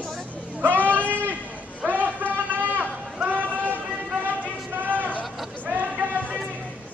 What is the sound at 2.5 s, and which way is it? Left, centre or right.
Run, right.